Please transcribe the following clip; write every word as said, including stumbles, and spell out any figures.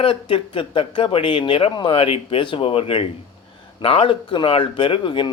நேரத்திற்கு தக்கபடி நிறம் மாறி பேசுபவர்கள் நாளுக்கு நாள் பெருகுகின்றனர்.